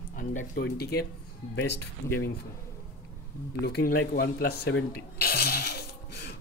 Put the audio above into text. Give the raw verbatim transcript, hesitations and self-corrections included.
Under twenty K best gaming phone, looking like OnePlus seventy.